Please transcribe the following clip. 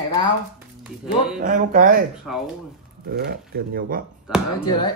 Nhảy vào. Thì thế. Đây một cái. 6. Được, tiền nhiều quá. 8. Đấy, chia đấy.